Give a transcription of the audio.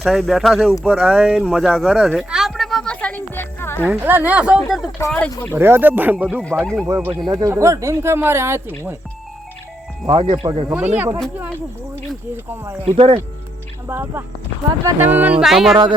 સાહેબ બેઠા છે ઉપર, આઈને મજા કરે છે. આપણે બાપા સડીને ચેક કરા. હે? એટલે ને સૌ ઉતર તું પાડે જ બધું. રેવા દે, પણ બધું ભાગીને ભોય પછી ના ચાલ. બોલ ઢીમકા મારે અહીંથી હોય. ભાગે પગે ખબર નહીં પડતી. ઉતરે. બાપા, બાપા, તમે મને તમારા.